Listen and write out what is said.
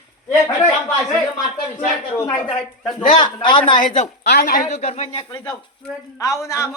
એ કશામ પાછી મારતા વિચાર કરવો તું નાઈ જા, તને લે, આ નાહી જાઉં, આ નાહી જાઉં, ઘરમાં નીકળી જાઉં. આવું ના.